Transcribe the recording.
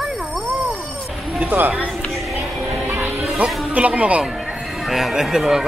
Dito ka. Oh, tulak mo, Kong. Ayan, tayo dalawa.